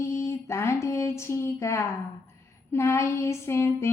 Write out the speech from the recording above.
သန္ဓေချီက နာရီစင်သ